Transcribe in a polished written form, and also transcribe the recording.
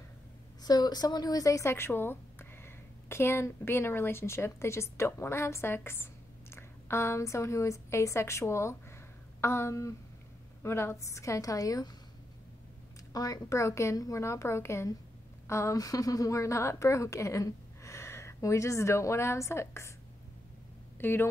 So someone who is asexual can be in a relationship, they just don't want to have sex. Someone who is asexual, what else can I tell you? Aren't broken. We're not broken. We're not broken. We just don't want to have sex. You don't.